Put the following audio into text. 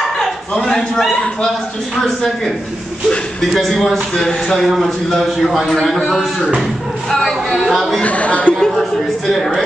I'm going to interrupt your class just for a second because he wants to tell you how much he loves you on your anniversary. Oh my God. Happy, happy anniversary. It's today, right?